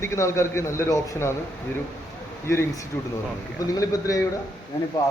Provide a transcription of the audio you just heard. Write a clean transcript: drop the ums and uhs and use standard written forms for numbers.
ചിന്തിക്കുന്ന ആൾക്കാർക്ക് നല്ലൊരു ഓപ്ഷനാണ് ഈ ഒരു ഇൻസ്റ്റിറ്റ്യൂട്ട് എന്ന് പറയുന്നത്. ഇപ്പൊ നിങ്ങളിപ്പോൾ എത്രയായി ഇവിടെ? ഞാനിപ്പോൾ.